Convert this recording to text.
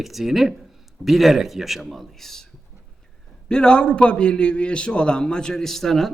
Gerektiğini bilerek yaşamalıyız. Bir Avrupa Birliği üyesi olan Macaristan'ın